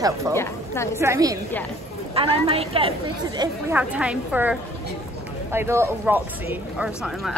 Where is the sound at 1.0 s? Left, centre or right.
Centre.